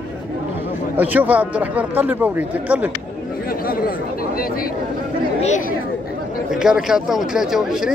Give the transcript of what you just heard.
شوف عبد الرحمن، قلب وليدي قلب. قال لك عطاو 23.